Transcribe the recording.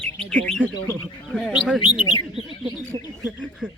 ให้ดมให้ดมแม่เหี้ย